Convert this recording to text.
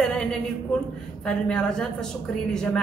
انني نكون في هذا المهرجان، فشكري لجماعة.